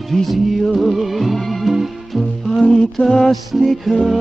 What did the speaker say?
Visión fantástica.